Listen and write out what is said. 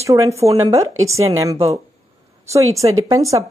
Student phone number, it's a number. So it's a depends upon.